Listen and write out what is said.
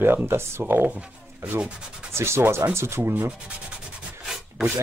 Werben, das zu rauchen. Also sich sowas anzutun, ne? Wo ich